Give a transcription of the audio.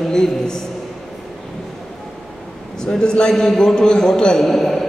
Leave this. So it is like you go to a hotel.